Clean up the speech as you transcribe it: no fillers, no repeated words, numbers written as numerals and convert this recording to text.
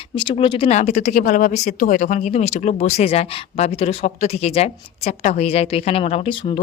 মিষ্টিগুলো যদি না ভেতর থেকে ভালোভাবে সেদ্ধ হয় তখন কিন্তু মিষ্টিগুলো বসে যায় বা ভিতরে শক্ত থেকে যায়, চ্যাপটা হয়ে যায়। তো এখানে মোটামুটি সুন্দর।